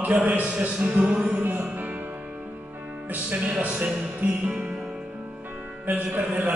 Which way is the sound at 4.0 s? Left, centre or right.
Right.